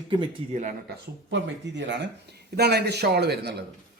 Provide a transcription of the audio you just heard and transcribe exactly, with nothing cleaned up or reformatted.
Material ആണ് കേട്ടോ. Super material ആണ്. ഇതാണ് അതിന്റെ ഷോൾ വരുന്നുള്ളത്.